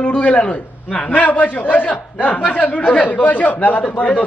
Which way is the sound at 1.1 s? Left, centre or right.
Left.